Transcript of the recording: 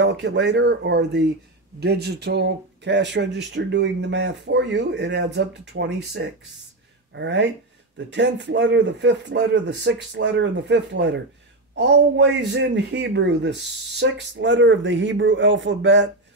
Calculator or the digital cash register doing the math for you, it adds up to 26. All right? The 10th letter, the fifth letter, the sixth letter, and the fifth letter. Always in Hebrew, the sixth letter of the Hebrew alphabet.